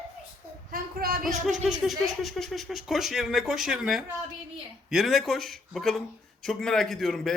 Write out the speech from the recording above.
Hem kurabiye Koş koş koş koş koş koş koş koş koş. Koş yerine, koş yerine. Kurabiyeni ye. Yerine koş. Bakalım. Çok merak ediyorum.